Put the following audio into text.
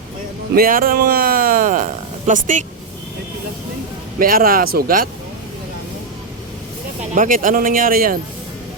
May ara mga plastic. May ara sugat. Bakit? Ano nangyari yan?